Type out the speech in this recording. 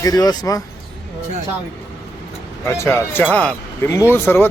किती दिवसमा? अच्छा, चहा, लिंबू सरबत.